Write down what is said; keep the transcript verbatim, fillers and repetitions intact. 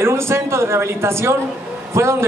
En un centro de rehabilitación fue donde